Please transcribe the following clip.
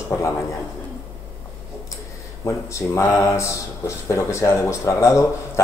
Por la mañana. Bueno, sin más, pues espero que sea de vuestro agrado.